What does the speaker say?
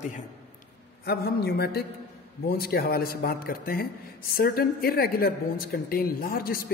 है। अब हम न्यूमेटिक बोन्स के हवाले से बात करते हैं। Certain irregular bones contain large।